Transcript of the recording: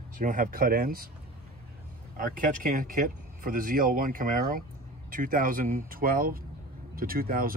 So you don't have cut ends. Our catch can kit for the ZL1 Camaro, 2012 to